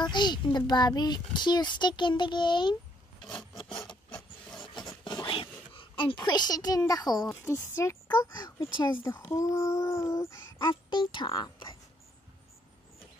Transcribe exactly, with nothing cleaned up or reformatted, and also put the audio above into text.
In the barbecue stick in the game. And push it in the hole. The circle which has the hole at the top.